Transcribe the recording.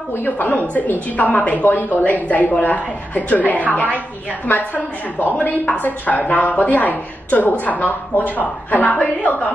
配呢個粉紅色面珠墩啊，鼻哥呢個咧，耳仔呢個咧係最靚係卡嘅，哇伊啊，同埋襯廚房嗰啲白色牆啊，嗰啲係最好襯咯。冇錯，同埋佢呢度講。